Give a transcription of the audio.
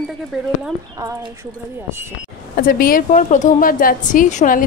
থেকে বেরোলাম আর শুভ্রাদি আসছে। আচ্ছা, বিয়ের পর প্রথমবার যাচ্ছি সোনালি।